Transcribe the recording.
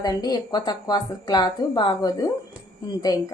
అండి, ఎక్కువ తక్కువ అసలు క్లాత్ బాగోదు. ఇంతే ఇంకా.